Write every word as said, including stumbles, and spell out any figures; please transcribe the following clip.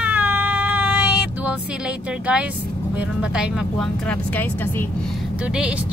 We'll see later, guys, kung meron ba tayong makuhang crabs, guys, kasi today is